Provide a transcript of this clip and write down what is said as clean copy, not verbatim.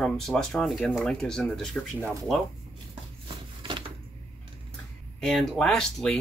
Celestron. Again, the link is in the description down below. And lastly,